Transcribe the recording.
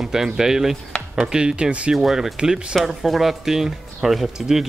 Content daily. Okay, you can see where the clips are for that thing. All you have to do is